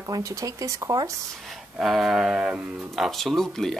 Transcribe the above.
Going to take this course? Absolutely.